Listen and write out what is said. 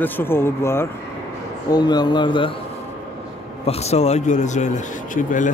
Çox olublar. Olmayanlar da baxsalar görəcəklər ki, belə.